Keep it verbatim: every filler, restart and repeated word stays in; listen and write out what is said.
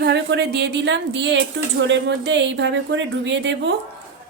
এইভাবে করে দিয়ে দিলাম, দিয়ে একটু ঝোলের মধ্যে এইভাবে করে ডুবিয়ে দেব।